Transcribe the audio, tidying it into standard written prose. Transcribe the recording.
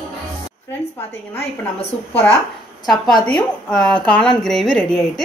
Friends பார்த்தீங்கன்னா இப்போ நம்ம சூப்பராக சப்பாத்தியும் காளான் கிரேவி ரெடி ஆகிட்டு.